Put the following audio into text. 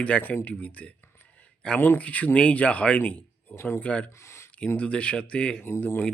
দেখেন টিভিতে, এমন কিছু নেই যা হয়নি ওখানকার হিন্দুদের সাথে, হিন্দু মহিলা।